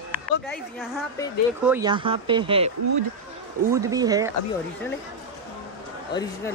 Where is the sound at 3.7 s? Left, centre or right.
Centre.